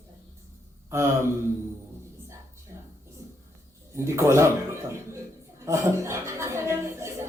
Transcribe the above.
Hindi ko alam.